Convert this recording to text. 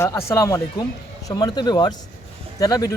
আসসালামু আলাইকুম সম্মানিত ভিউয়ার্স, যারা ভিডিও।